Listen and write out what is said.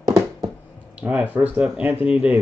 All right, first up, Anthony Davis.